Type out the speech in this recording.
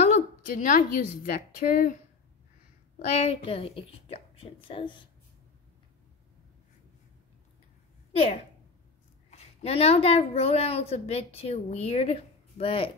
Look, do not use vector layer, the instruction says. There. Now that Rodan looks a bit too weird, but